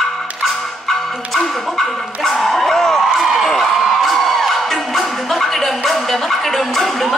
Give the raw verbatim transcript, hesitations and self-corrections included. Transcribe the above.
डुम डुम डमक डम डम डमक डुम डुम.